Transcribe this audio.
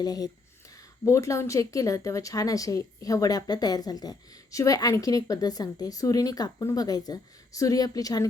आहेत. बोट लावून चेक केलं तेव्हा छान असे ह्या वड्या आपल्या तयार झाल्या. शिवाय आणखीन एक पद्धत सांगते, सुरीने कापून बघायचं. सुरी आपली छान.